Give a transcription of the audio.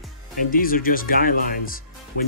And these are just guidelines. When